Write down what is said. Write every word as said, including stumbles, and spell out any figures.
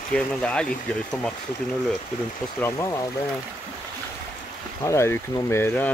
Men det er litt gøy for Max å kunne løpe rundt på stranda, da. Det, her er det jo ikke noe mer.